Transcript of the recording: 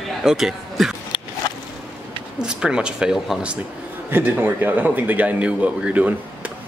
Okay. It's pretty much a fail, honestly. It didn't work out. I don't think the guy knew what we were doing.